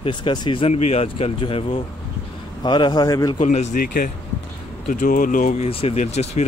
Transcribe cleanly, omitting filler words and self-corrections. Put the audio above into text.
इसका सीज़न भी आजकल जो है वो आ रहा है, बिल्कुल नज़दीक है। तो जो लोग इससे दिलचस्पी।